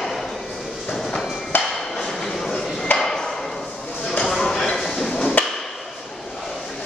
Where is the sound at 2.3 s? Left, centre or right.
Centre.